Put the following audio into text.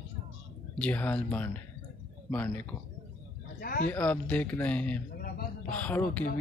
जहाज बांडे को। ये आप देख रहे हैं पहाड़ों के।